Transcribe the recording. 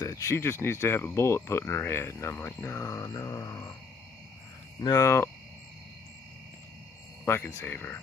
That she just needs to have a bullet put in her head. And I'm like, no, no, no. I can save her.